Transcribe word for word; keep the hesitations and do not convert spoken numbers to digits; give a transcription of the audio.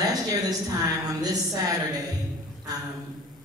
Last year this time, on this Saturday, um,